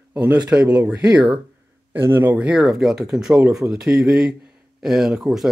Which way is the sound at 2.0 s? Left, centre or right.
Right.